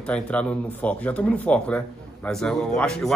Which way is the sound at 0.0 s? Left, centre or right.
Centre.